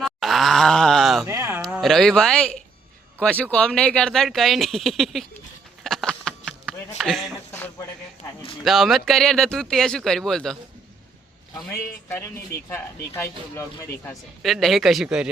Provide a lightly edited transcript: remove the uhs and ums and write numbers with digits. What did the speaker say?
આ રવિભાઈ કશું કોમ નહીં કરતા ને કઈ નહીં. ખબર પડે કે ખાય. તો અમે જ કરીએ ને, તું તે શું કર્યું બોલ તો? અમે કર્યું નહીં, દેખાય છે, બ્લોગમાં દેખાશે. એ નહીં કશું કર્યું.